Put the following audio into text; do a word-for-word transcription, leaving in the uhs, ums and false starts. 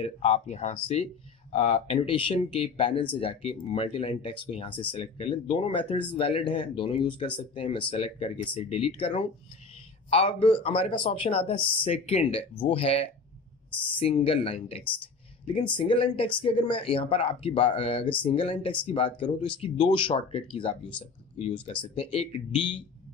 आप यहाँ से एनोटेशन के पैनल से जाके multi line text को यहाँ से सेलेक्ट कर लें। दोनों मेथड्स वैलिड हैं, दोनों यूज़ कर सकते हैं। मैं सेलेक्ट करके इसे डिलीट कर रहा हूँ। अब हमारे पास ऑप्शन आता है सेकंड, वो है single line text. लेकिन single line text की अगर मैं यहाँ पर आपकी अगर single line text की बात करूँ तो इसकी दो शॉर्टकट कीज आप यूज यूज कर सकते हैं। एक डी।